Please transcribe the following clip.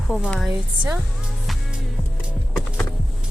Ховається.